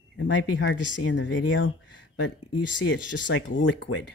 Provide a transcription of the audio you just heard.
It might be hard to see in the video, but you see it's just like liquid.